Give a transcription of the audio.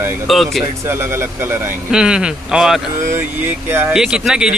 आएगा, दोनों साइड से अलग अलग कलर आएंगे। और ये क्या है, ये कितना केजी?